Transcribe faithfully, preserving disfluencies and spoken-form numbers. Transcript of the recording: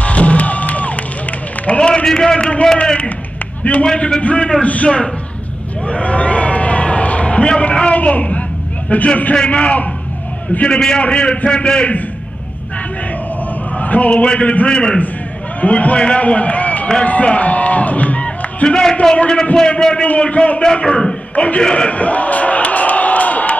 A lot of you guys are wearing the Awaken the Dreamers shirt. We have an album that just came out. It's gonna be out here in ten days. It's called Awaken the Dreamers. We'll be playing that one next time. Tonight, though, we're gonna play a brand new one called Never Again.